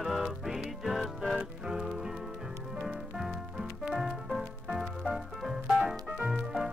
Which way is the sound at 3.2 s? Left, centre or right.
Centre.